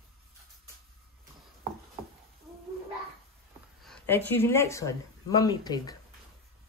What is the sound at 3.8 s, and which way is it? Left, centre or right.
Speech, centre.